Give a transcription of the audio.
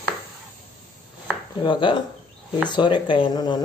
ಇವಾಗ ಈ ಸೋರೆಕಾಯನ್ನು ನಾನು